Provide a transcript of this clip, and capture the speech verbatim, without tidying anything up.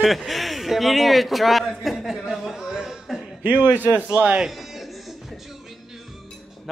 He didn't even try. He was just like.